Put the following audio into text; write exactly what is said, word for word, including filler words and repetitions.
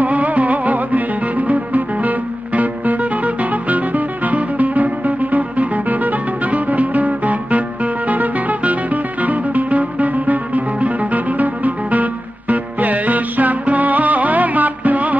Και είσαι ακόμα πιο